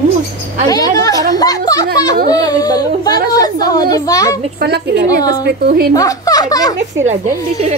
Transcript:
Ayan, parang bangus nga, no? Oo nga, may bangus. Bangus, oh, di ba? Palakihin niya, tapos prituhin niya. Nag-mix sila dyan. Hindi sila.